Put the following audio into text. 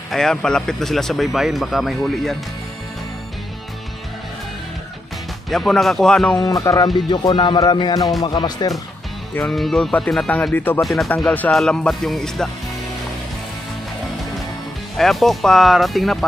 Ayan, palapit na sila sa baybayin, baka may huli yan. Yan po nakakuha nung nakaraang video ko na maraming ano mga kamaster. Yung doon pa tinatanggal, dito pa tinatanggal sa lambat yung isda. Ayan po, parating na.